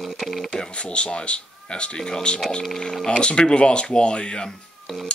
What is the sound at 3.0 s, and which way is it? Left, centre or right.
Speech, left.